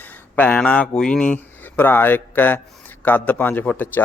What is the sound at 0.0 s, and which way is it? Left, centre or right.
A man's voice, left.